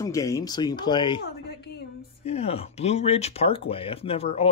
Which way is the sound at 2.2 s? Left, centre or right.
Left.